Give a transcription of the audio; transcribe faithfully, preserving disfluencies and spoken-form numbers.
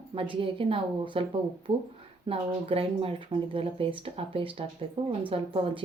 ಮಜ್ಜಿಗೆಗೆ ನಾವು ಸ್ವಲ್ಪ ಉಪ್ಪು, ನಾವು ಗ್ರೈಂಡ್ ಮಾಡಿಟ್ಕೊಂಡಿದ್ವಲ್ಲ ಪೇಸ್ಟ್, ಆ ಪೇಸ್ಟ್ ಹಾಕಬೇಕು. ಒಂದು ಸ್ವಲ್ಪ ಒಂದು.